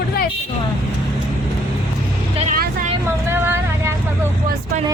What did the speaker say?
कुठं जायचं तुम्हाला? तर आज आहे मंगळवार आणि आज माझा उपवास पण आहे.